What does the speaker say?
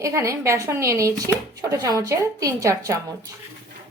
এখানে বেসন নিয়ে নিয়েছি ছোট চামচের 3-4 চামচ।